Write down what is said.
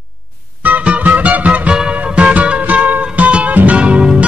(no speech)